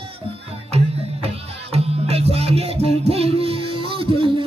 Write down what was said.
Sami kunkuru.